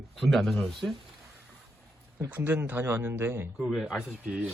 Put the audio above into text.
군대 안 다녀왔지? 군대는 다녀왔는데 그 왜 아시다시피.